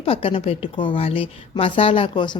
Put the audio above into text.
పక్కన పెట్టుకోవాలి. మసాలా కోసం.